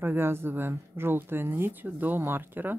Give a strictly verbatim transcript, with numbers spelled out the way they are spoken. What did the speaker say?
Провязываем желтой нитью до маркера.